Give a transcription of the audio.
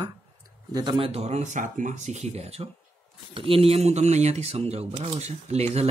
જે તમે ધોરણ 7માં શીખી ગયા છો. તો એ નિયમ હું તમને અહીંયાથી સમજાવું, બરાબર છે? લેઝર.